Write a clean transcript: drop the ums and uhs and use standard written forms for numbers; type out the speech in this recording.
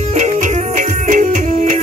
(no speech)